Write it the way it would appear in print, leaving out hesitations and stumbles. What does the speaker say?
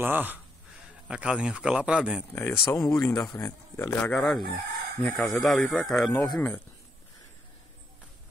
Lá, a casinha fica lá pra dentro. Aí é só o murinho da frente. E ali é a garaginha. Minha casa é dali pra cá, é 9 metros.